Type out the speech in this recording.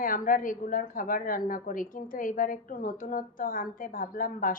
আমরা রেগুলার খাবার রান্না করি, কিন্তু এইবার একটু নতুনত্ব আনতে ভাবলাম।